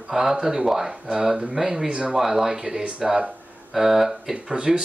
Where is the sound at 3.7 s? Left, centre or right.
Centre.